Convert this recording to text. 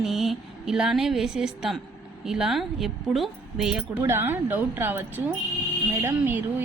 ఇలానే వేసేస్తాం. ఇలా ఎప్పుడు వేయకూడదు. కూడా డౌట్ రావచ్చు, మేడం మీరు.